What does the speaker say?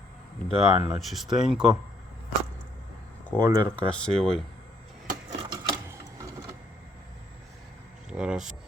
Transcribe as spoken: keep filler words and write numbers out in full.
Ідеально чистенько. Колір красивий. Зараз.